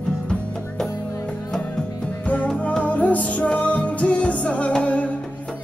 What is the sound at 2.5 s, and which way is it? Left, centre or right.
Music, centre.